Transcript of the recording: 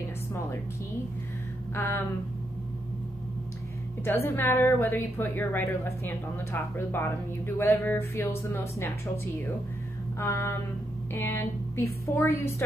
A smaller key. It doesn't matter whether you put your right or left hand on the top or the bottom. You do whatever feels the most natural to you. And before you start